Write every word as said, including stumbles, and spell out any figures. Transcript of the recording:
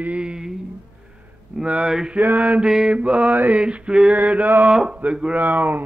The shanty boys cleared off the ground.